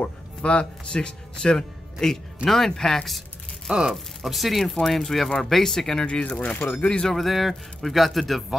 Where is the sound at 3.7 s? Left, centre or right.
Centre.